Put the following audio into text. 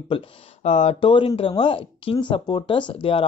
People. டோரின்றவங்க king supporters. They are.